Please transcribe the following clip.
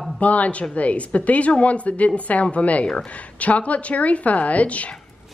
Bunch of these, but these are ones that didn't sound familiar. Chocolate cherry fudge.